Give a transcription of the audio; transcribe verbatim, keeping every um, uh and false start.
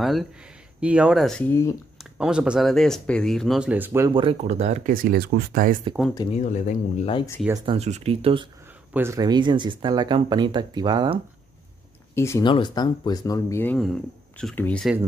Y ahora sí, vamos a pasar a despedirnos. Les vuelvo a recordar que si les gusta este contenido le den un like. Si ya están suscritos, pues revisen si está la campanita activada. Y si no lo están, pues no olviden suscribirse.